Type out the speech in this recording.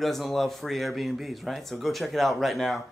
Doesn't love free Airbnbs, right? So go check it out right now.